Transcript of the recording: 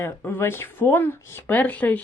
Весь фон з першої.